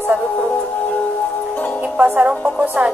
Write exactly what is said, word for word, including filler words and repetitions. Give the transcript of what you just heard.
Sabio fruto. Y pasaron pocos años.